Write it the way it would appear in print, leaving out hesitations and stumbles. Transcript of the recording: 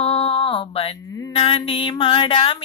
बन्ना ने माड़ा।